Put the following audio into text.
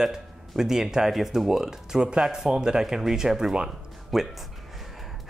That with the entirety of the world through a platform that I can reach everyone with.